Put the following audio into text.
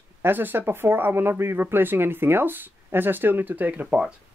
As I said before, I will not be replacing anything else, as I still need to take it apart.